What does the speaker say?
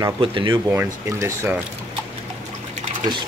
I'll put the newborns in this